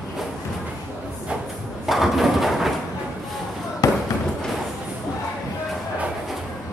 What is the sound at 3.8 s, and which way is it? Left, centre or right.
Fireworks, left.